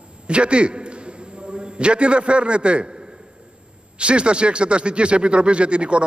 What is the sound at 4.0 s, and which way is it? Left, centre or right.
Speech, right.